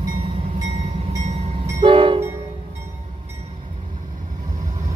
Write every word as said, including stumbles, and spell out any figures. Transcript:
(no speech)